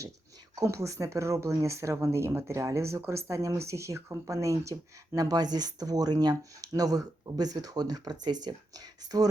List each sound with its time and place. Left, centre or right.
0.6 s speech: right